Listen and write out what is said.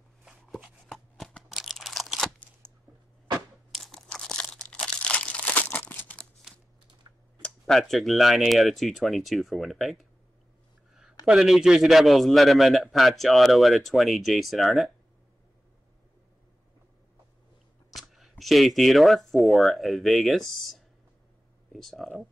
Patrik Laine out of 222 for Winnipeg. For the New Jersey Devils, Letterman patch auto out of 20, Jason Arnott. Shea Theodore for Vegas. Base auto.